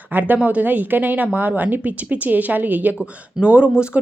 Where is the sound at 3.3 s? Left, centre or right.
Right.